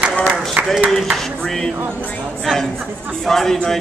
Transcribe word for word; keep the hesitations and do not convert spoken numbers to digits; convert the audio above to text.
Star of stage, screen, and Friday night.